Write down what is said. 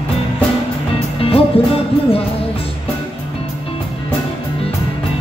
Open up your eyes.